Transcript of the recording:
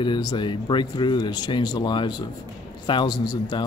It is a breakthrough that has changed the lives of thousands and thousands.